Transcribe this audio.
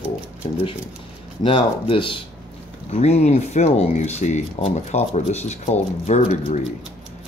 Condition. Now, this green film you see on the copper, this is called verdigris.